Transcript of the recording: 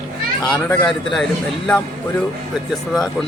ആനയുടെ കാര്യത്തിലായാലും എല്ലാം ഒരു വ്യത്യസ്തത കൊണ്ട്.